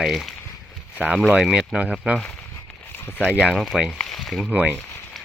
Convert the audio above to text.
ไป300 เมตรเนาะครับเนาะ สายยางลงไปถึงห้วย